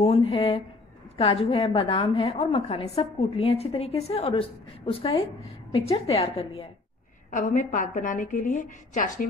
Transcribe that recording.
गोंद है, काजू है, बादाम है और मखाने सब कूट लिए हैं अच्छी तरीके से और उसका एक मिक्सचर तैयार कर लिया है। अब हमें पाक बनाने के लिए चाशनी।